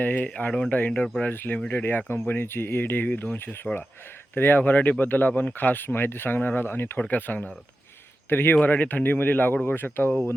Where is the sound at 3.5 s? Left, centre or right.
Left.